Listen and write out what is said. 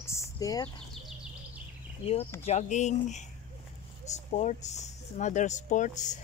There, youth jogging, sports, another sports.